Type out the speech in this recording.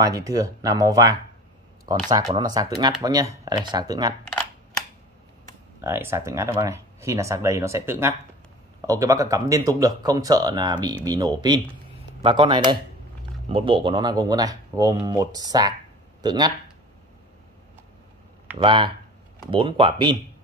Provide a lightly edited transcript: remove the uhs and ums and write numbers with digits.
Ngoài thì thưa là màu vàng, còn sạc của nó là sạc tự ngắt bác nhé. Đây, sạc tự ngắt. Đấy, sạc tự ngắt các bác này. Khi là sạc đầy nó sẽ tự ngắt. Ok, bác cắm liên tục được, không sợ là bị nổ pin. Và con này đây, một bộ của nó là gồm cái này, gồm một sạc tự ngắt và 4 quả pin.